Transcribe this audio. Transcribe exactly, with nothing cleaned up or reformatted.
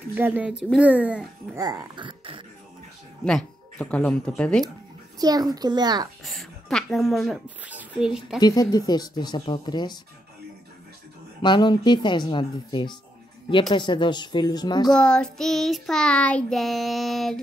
Κάνω έτσι. Ναι, το καλό μου το παιδί. Και έχω και μια παραμονοφύριστα. Τι θα ντυθείς στις Απόκριες; Μάλλον τι θες να ντυθείς; Για πες εδώ στους φίλους μας. Ghosty Spider.